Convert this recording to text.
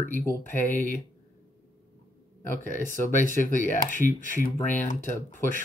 Equal pay. Okay, so basically, yeah, she ran to push